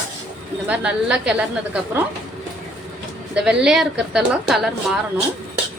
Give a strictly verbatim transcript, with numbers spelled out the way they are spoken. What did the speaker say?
இந்த மாதிரி நல்லா கிளறினதுக்கப்புறம் இந்த வெள்ளையாக இருக்கிறதெல்லாம் கலர் மாறணும்.